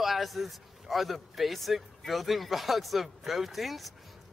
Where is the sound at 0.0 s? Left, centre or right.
Centre.